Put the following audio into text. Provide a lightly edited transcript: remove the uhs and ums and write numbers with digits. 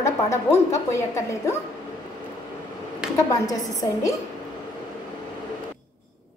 కూడా పడవు, ఇంకా పోయక్కర్లేదు. ఇంకా బంద్ చేసేసేయండి.